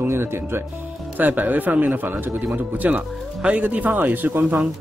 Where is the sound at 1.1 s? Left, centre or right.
Right.